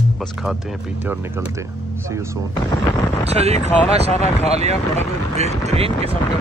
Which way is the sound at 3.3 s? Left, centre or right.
Centre.